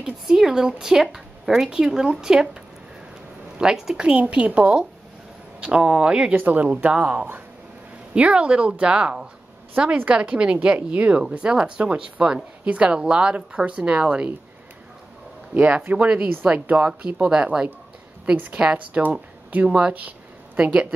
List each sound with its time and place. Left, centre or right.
0.3 s speech: centre
3.5 s a woman's voice: centre
4.0 s a woman's voice: right
6.3 s a woman's voice: right
15.5 s a woman's voice: right